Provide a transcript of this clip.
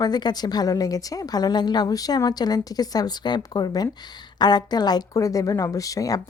আপনাদের কাছে ভালো লেগেছে। ভালো লাগলে অবশ্যই আমার চ্যানেলটিকে সাবস্ক্রাইব করবেন আর একটা লাইক করে দেবেন অবশ্যই।